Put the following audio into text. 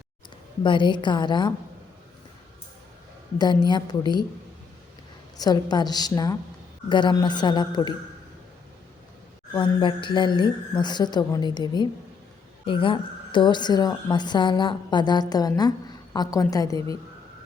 ಬರೇ ಖಾರ, ಧನಿಯಾ ಪುಡಿ, ಸ್ವಲ್ಪ ಅರಿಶಿನ, ಗರಂ ಮಸಾಲ ಪುಡಿ. ಒಂದು ಬಟ್ಲಲ್ಲಿ ಮೊಸರು ತೊಗೊಂಡಿದ್ದೀವಿ. ಈಗ ತೋರಿಸಿರೋ ಮಸಾಲ ಪದಾರ್ಥವನ್ನು ಹಾಕ್ಕೊತಾ ಇದ್ದೀವಿ.